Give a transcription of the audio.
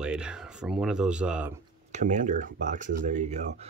From one of those Commander boxes. There you go.